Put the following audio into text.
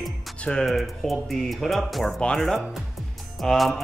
To hold the hood up or bonnet up.